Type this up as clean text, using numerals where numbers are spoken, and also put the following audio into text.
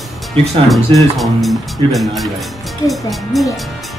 ゆきさん，你是从日本哪里来的？日本。